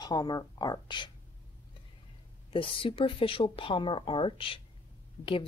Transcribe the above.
Palmar arch. The superficial palmar arch gives